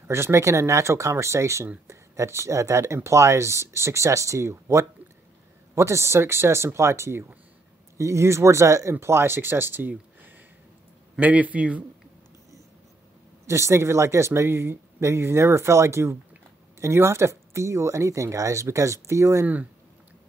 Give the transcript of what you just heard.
Or just making a natural conversation that implies success to you. What does success imply to you? Use words that imply success to you. Maybe if you just think of it like this, maybe you've never felt like you, and you don't have to feel anything, guys, because feeling